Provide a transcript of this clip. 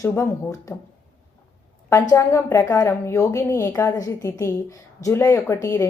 శుభముహూర్తం. పంచాంగం ప్రకారం యోగిని ఏకాదశి తిథి జూలై 1,